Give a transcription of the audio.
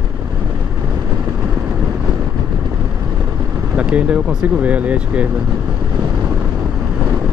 Daqui ainda eu consigo ver ali à esquerda.